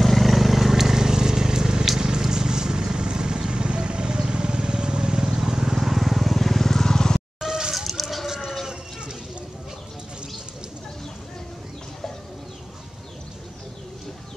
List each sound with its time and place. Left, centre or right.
0.0 s vehicle: centre
7.3 s vehicle: centre
7.7 s chicken: centre